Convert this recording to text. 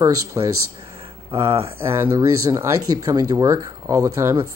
First place. And the reason I keep coming to work all the time, if